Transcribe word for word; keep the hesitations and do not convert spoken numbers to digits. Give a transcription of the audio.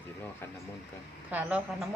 สิรอขันน้ำมนต์ก่อน ค่ะรอขันน้ำมนต์